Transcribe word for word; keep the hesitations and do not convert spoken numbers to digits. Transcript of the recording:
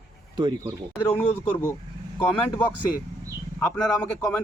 তৈরি করব। আপনাদের অনুরোধ করব, কমেন্ট বক্সে আপনারা আমাকে কমেন্ট।